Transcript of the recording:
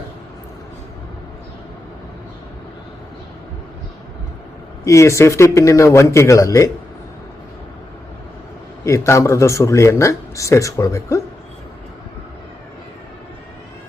ಈ ಸೇಫ್ಟಿ ಪಿನ್ನಿನ ವಂಕಿಗಳಲ್ಲಿ ಈ ತಾಮ್ರದ ಸುರುಳಿಯನ್ನು ಸೇರಿಸ್ಕೊಳ್ಬೇಕು.